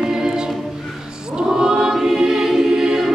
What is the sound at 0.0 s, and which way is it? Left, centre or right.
Choir, centre.